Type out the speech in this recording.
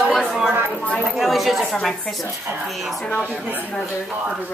One more. I can always use it for my Christmas cookies. And I'll be his mother for the